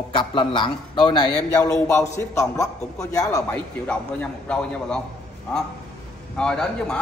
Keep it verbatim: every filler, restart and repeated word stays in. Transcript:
Một cặp lành lặn. Đôi này em giao lưu bao ship toàn quốc cũng có giá là bảy triệu đồng thôi nha, một đôi nha bà con. Đó. Rồi đến với mã.